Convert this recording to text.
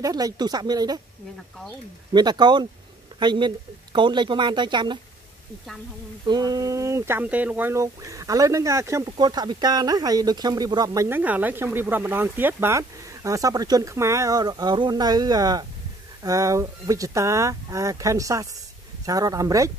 ដែរលេខទូរស័ព្ទមានអីទេ? មានតែកូន។ មានតែកូនហើយ មានកូនលេខប្រហែលទៅចាំទេ? ចាំហង។ ចាំទេលោកអើយលោក។ ឥឡូវហ្នឹងខ្ញុំប្រគល់ថវិកាណា ហើយដូចខ្ញុំរៀបរាប់មិញហ្នឹង ឥឡូវខ្ញុំរៀបរាប់ម្ដងទៀតបាទ។ សប្បុរសជនខ្មែររស់នៅវិជ្ជតា Kansas សហរដ្ឋអាមេរិក។